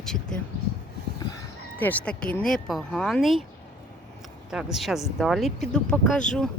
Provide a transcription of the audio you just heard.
Бачите, теж такий непоганий. Так, зараз далі піду покажу.